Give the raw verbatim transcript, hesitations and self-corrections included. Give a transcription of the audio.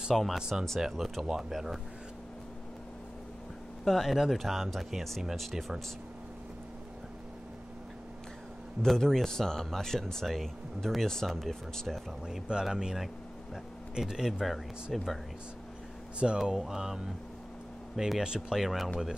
Saw my sunset looked a lot better. But at other times I can't see much difference. Though there is some, I shouldn't say, there is some difference definitely, but I mean, I, it, it varies, it varies. So, um, maybe I should play around with it.